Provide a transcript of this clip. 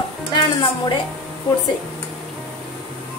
ഇതാണ് നമ്മുടെ ഫുഡ്.